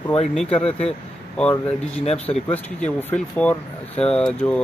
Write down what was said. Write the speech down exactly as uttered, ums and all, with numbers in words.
Provide नहीं कर रहे थे और D G नैब से रिक्वेस्ट की कि वो फिल फौर जो।